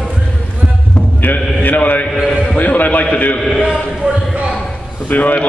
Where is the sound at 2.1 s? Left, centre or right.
Centre.